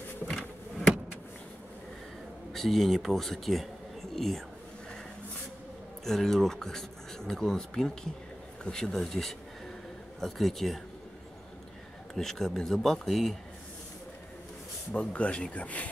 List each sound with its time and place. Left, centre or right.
0.3 s insect: centre
2.5 s a man's voice: centre
4.1 s a sound: centre
6.0 s a man's voice: centre
12.1 s a man's voice: centre
15.0 s speech: centre